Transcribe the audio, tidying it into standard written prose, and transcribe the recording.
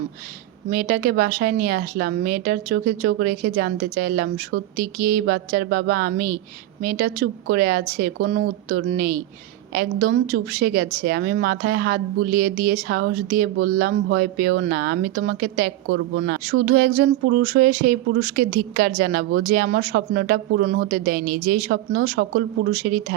মেয়েটাকে বাসায় নিয়ে আসলাম। মেয়েটার চোখে চোখ রেখে জানতে চাইলাম, সত্যি কি এই বাচ্চার বাবা আমি? মেয়েটা চুপ করে আছে, কোনো উত্তর নেই, একদম চুপসে গেছে। আমি মাথায় হাত বুলিয়ে দিয়ে সাহস দিয়ে বললাম, ভয় পেও না, আমি তোমাকে ত্যাগ করব না। শুধু একজন পুরুষ হয়ে সেই পুরুষকে ধিক্কার জানাবো যে আমার স্বপ্নটা পূরণ হতে দেয়নি, যেই স্বপ্ন সকল পুরুষেরই থাকে।